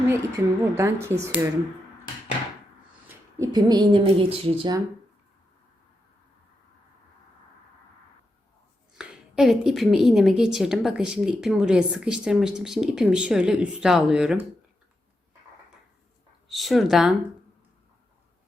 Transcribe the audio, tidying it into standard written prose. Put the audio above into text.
Ve ipimi buradan kesiyorum. İpimi iğneme geçireceğim. Evet, ipimi iğneme geçirdim. Bakın şimdi ipimi buraya sıkıştırmıştım. Şimdi ipimi şöyle üste alıyorum. Şuradan.